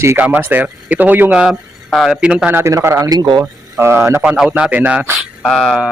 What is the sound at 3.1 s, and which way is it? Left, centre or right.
Speech, right.